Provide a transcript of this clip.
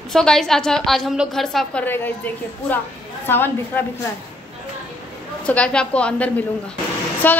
So guys आज हम लोग घर साफ कर रहे हैं गाइस, देखिए पूरा सामान बिखरा बिखरा है। सो गाइस मैं आपको अंदर मिलूंगा। सो।